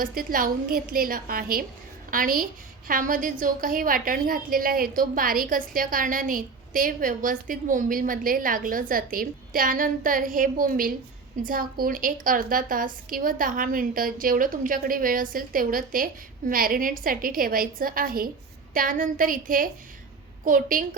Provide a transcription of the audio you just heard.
व्यवस्थित लावून घेतलेलं आहे आणि ह्यामध्ये जो काही वाटण घातलेला आहे तो बारीक असल्याकारणाने ते व्यवस्थित बोंबीलमधले लागलं जाते. त्यानंतर हे बोंबील झाकून एक अर्धा तास किंवा 10 मिनटं, जेवढं तुमच्याकडे वेळ असेल तेवढं ते मॅरिनेटसाठी ठेवायचं आहे. त्यानंतर इथे कोटिंग.